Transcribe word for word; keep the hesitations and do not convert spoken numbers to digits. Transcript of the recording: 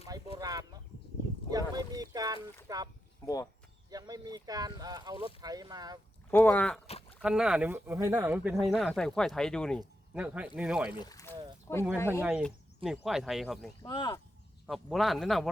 มัยโบราณเนาะยังไม่มีการปรับ บ่ ยังไม่มีการเอ่อเอารถไถมา เพราะว่าขั้นหน้าเนี่ยให้หน้ามันเป็นให้หน้าใส่ควายไทยอยู่นี่เนี่ยให้นี่หน่อยนี่ เออ มันเหมือนให้ไงนี่ควายไทยครับนี่ บ่ ครับโบราณนี่นะโบ